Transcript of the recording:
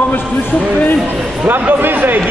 Łap go wyżej!